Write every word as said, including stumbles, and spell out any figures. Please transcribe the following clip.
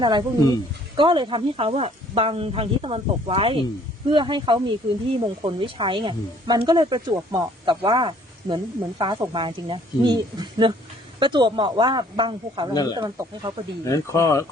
อะไรพวกนี้ อืม ก็เลยทำให้เขาอะบังทางทิศตะวันตกไว้ อืม เพื่อให้เขามีพื้นที่มงคลไว้ใช้ไง อืม มันก็เลยประจวบเหมาะกับว่าเหมือนเหมือนฟ้าส่งมาจริงนะ อืม มีเนอะประจวบเหมาะว่าบังภูเขาทางทิศตะวันตกให้เขาพอดี นั้นข้อ